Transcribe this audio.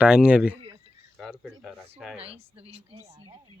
Time नहीं अभी। कर फिल्टर अच्छा है। Nice the way you can see the.